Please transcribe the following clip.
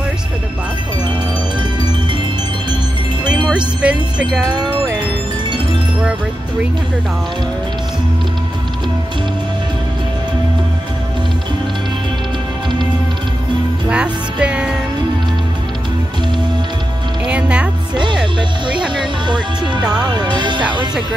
For the buffalo. Three more spins to go and we're over $300. Last spin. And that's it, but $314. That was a great